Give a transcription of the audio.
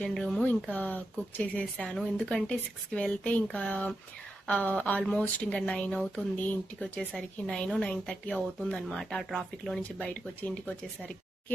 Room ఇంకా cook చేసేసాను. ఎందుకంటే 6కి వెళ్తే ఇంకా ఆల్మోస్ట్ ఇంకా 9 అవుతుంది ఇంటికి వచ్చేసరికి. 9, 9:30 అవుతుంది అనమాట. ఆ ట్రాఫిక్లో నుంచి బయటకు వచ్చి ఇంటికి వచ్చేసరికి.